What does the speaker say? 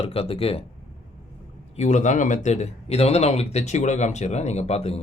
இருக்கிறதுக்கு இவ்வளோ தாங்க மெத்தேடு. இதை வந்து நான் உங்களுக்கு தைச்சி கூட காமிச்சிடுறேன், நீங்கள் பார்த்துக்குங்க.